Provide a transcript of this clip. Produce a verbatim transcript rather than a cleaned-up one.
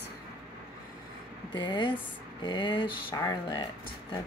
This is Charlotte, the